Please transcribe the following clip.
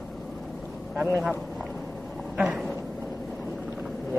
แป๊บนึงครับ